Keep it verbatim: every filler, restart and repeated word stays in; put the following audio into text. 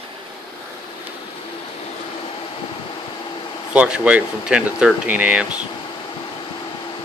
Fluctuating from ten to thirteen amps.